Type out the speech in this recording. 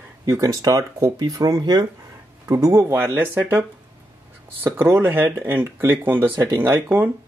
You can start copy from here. To do a wireless setup, scroll ahead and click on the setting icon.